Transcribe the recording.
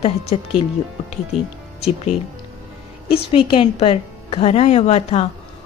तहज्जुद के लिए उठी थी। जिब्रील इस वीकेंड पर घर आया हुआ था।